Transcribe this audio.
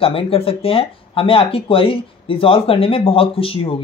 Comment कर सकते हैं। हमें आपकी क्वेरी रिजॉल्व करने में बहुत खुशी होगी।